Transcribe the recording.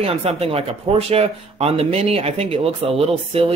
On something like a Porsche. On the Mini, I think it looks a little silly.